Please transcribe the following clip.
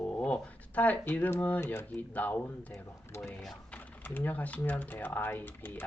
스타일 이름은 여기 나온 대로 뭐예요? 입력하시면 돼요. IBI.